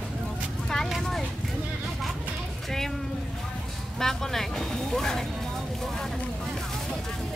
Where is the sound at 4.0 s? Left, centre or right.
Centre.